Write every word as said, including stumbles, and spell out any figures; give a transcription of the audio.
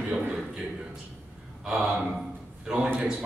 Be able to get you. Um, it only takes